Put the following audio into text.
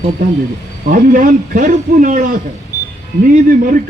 10ஆம் தேதி. அதுதான் கருப்பு நாளாக நீதி.